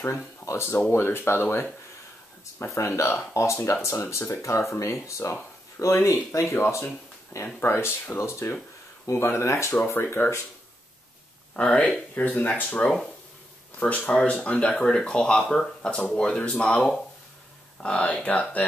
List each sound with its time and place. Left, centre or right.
0.5 s speech: left
2.6 s speech: left
6.5 s speech: left
7.3 s speech: left
7.6 s speech: left
9.8 s speech: left
11.5 s speech: left